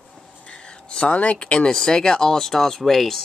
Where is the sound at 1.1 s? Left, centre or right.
Left.